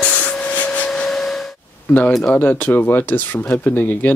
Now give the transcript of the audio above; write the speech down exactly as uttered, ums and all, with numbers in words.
Now, in order to avoid this from happening again,